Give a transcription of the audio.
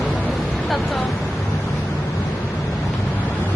That's all.